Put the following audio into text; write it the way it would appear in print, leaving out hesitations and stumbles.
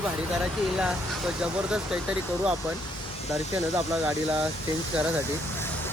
भारी करायची हिला तर जबरदस्त काहीतरी करू आपण. दर्शन होतं आपल्या गाडीला चेंज करायसाठी.